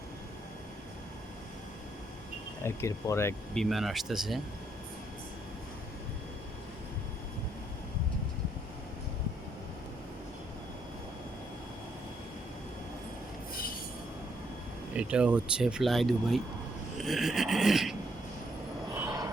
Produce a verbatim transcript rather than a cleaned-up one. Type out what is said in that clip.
একের পর এক বিমান আসতেছে। এটা হচ্ছে ফ্লাই দুবাই।